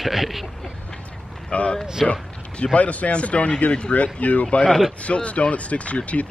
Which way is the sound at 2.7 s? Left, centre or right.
Left.